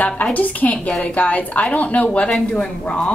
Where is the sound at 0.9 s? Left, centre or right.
Centre.